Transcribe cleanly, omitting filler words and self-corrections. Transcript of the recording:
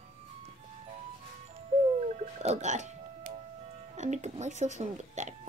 Ooh, oh god. I'm gonna get myself some of that.